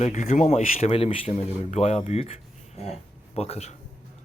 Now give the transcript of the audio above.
Gügüm ama işlemeli işlemeli böyle bayağı büyük. He. Bakır.